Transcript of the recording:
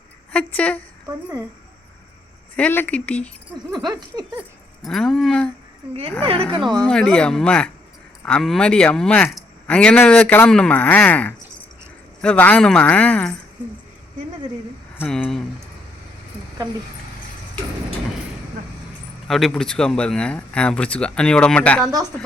அச்சே. பண்ணு. சேலக்கிட்டி. ஆமாம். இங்க என்ன எடுக்கணும்? அம்மாடி அம்மா, அம்மாடி அம்மா. அங்கே என்ன ஏதோ கிளம்பணுமா? ஏதோ வாங்கணுமா? என்ன தெரியுது? ம். கம்பி. அப்படியே பிடிச்சிக்கோ பாருங்க. ஆ, பிடிச்சிக்கோ. நீ விட மாட்டேன். சந்தோஷத்தை.